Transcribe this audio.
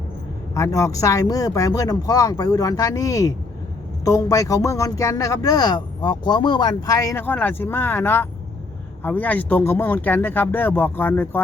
อันออกซ้ายมือไปอำเภอน้ำพองไปอุดรธานี ตรงไปเขาเมืองขอนแก่นนะครับเด้อออกขวามือบ้านไผ่นครราชสีมาเนาะ เอาวิญญาณตรงเขาเมืองขอนแก่นนะครับเด้อบอกก่อนไว้ก่อน